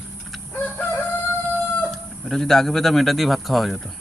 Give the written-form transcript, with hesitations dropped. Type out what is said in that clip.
এটা যদি আগে পেতাম এটা দিয়ে ভাত খাওয়া যেত।